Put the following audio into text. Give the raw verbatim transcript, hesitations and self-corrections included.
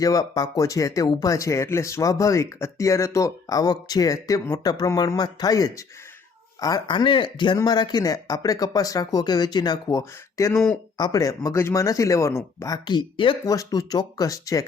જેવા પાકો છે તે ઊભા છે, એટલે સ્વાભાવિક અત્યારે તો આવક છે તે મોટા પ્રમાણમાં થાય જ. આ આને ધ્યાનમાં રાખીને આપણે કપાસ રાખવો કે વેચી નાખવો તેનું આપણે મગજમાં નથી લેવાનું. બાકી એક વસ્તુ ચોક્કસ છે.